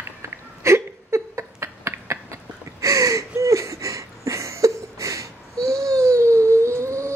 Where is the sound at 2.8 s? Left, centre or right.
Right.